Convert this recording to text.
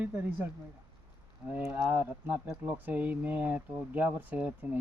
રીતે રિઝલ્ટ મળ્યા? હવે આ રત્ના પેકલોક છે એ મેં તો ગયા વર્ષેથી.